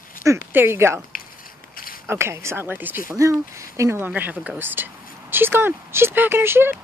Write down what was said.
There you go. Okay, so I'll let these people know they no longer have a ghost. She's gone. She's packing her shit.